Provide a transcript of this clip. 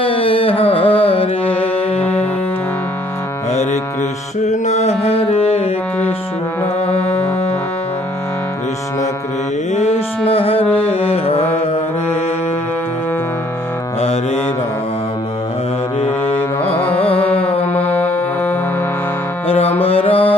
Hare, Hare Krishna Hare Krishna, Krishna Krishna Hare Hare, Hare Rama Hare Rama, Rama Rama.